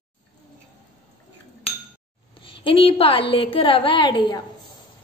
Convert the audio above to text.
ഇനി ഈ പാലിലേക്ക് റവ ആഡ് ചെയ്യാം.